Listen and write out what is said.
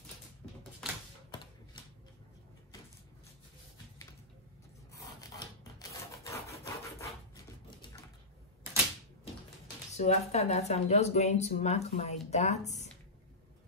So after that, I'm just going to mark my darts.